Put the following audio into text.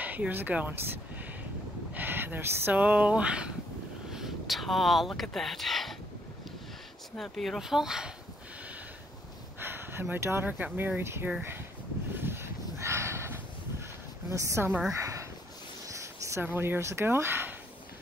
Years ago. And they're so tall. Look at that. Isn't that beautiful? And my daughter got married here in the summer several years ago.